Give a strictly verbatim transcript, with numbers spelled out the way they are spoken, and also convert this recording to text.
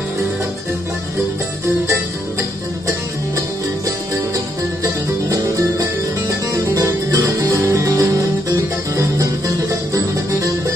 (no speech)